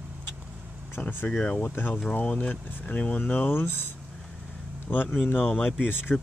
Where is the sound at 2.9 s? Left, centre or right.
Left.